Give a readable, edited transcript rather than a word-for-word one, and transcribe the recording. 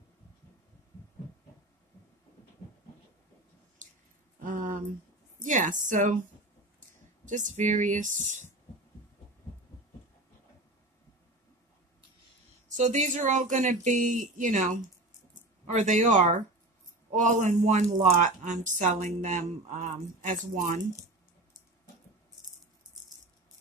Yeah, so just various. So these are all going to be, you know, or they are all in one lot. I'm selling them as one.